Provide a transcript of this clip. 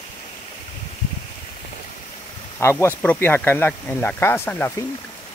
Aguas propias acá en la casa, en la finca.